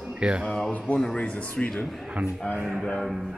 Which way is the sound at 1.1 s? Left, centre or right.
Left.